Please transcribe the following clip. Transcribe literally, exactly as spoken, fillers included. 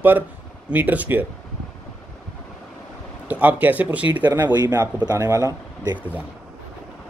पर metre square. तो आप कैसे प्रोसीड करना है वही मैं आपको बताने वाला हूँ, देखते जाना।